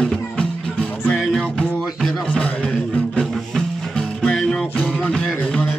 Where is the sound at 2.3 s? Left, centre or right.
Centre.